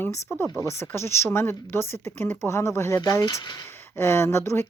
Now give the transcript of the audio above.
Їм сподобалося. Кажуть, що в мене досить таки непогано виглядають на другий.